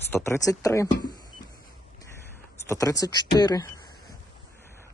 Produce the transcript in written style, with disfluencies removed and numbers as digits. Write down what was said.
133, 134.